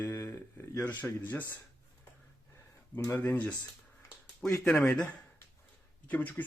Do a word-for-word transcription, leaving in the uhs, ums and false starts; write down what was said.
Yarışa gideceğiz. Bunları deneyeceğiz. Bu ilk denemeydi. iki buçuk üç.